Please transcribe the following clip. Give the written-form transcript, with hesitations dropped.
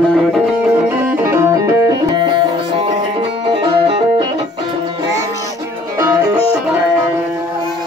(no speech)